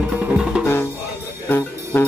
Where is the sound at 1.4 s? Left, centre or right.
Left.